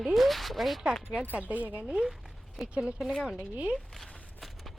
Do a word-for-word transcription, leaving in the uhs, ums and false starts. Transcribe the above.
White కాకరకాయలు పెద్దయ్యే కానీ ఇవి చిన్న చిన్నగా ఉన్నాయి.